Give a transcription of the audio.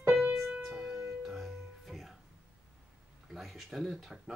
1, 2, 3, 4. Gleiche Stelle, Takt